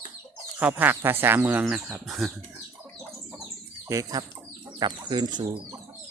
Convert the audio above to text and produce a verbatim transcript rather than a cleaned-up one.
เข้าภาคภาษาเมืองนะครับ โอเคครับ กลับคืนสู่